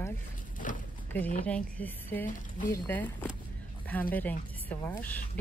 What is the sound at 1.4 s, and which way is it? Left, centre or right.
Speech, centre.